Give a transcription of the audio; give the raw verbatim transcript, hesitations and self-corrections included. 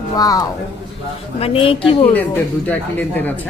Wow, মানে কি বলবো, লেন্থের, দুইটা একই লেন্থের আছে।